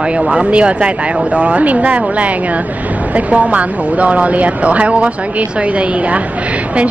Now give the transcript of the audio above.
嘅話，咁呢個真係抵好多咯。店真係好靚啊，即係光猛好多咯呢一度。係我個相機衰啫，而家。跟住。